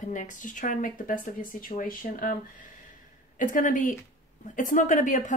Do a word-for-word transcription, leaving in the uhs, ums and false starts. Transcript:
Next. Just try and make the best of your situation. Um, it's gonna be, it's not gonna be a perfect